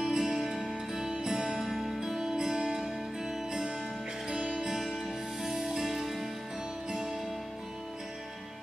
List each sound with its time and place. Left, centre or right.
0.0 s music: centre
1.6 s music: centre
4.3 s music: right
4.6 s music: centre